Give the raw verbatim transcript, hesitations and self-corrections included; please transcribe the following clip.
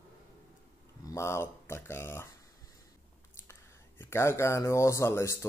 Malttakaa. Ja käykää nyt osallistuu.